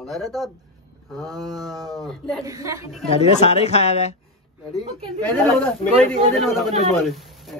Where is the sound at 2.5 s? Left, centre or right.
Centre.